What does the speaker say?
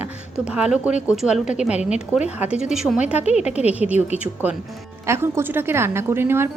তো ভালো করে কচু আলুটাকে ম্যারিনেট করে হাতে যদি সময় থাকে এটাকে রেখে দিও কিছুক্ষণ। এখন কচুটাকে রান্না করে নেওয়ার।